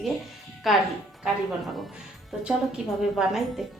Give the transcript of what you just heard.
কারি কারি বানাবো। তো চলো কিভাবে বানাই দেখতে।